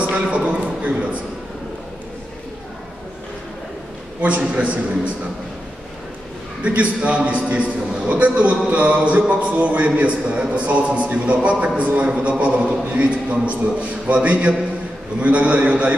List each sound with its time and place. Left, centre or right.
0.1 s a sound: right
4.4 s a man's voice: right
6.6 s a man's voice: right